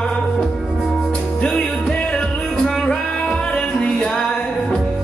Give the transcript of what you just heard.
Do you dare to look them right in the eye?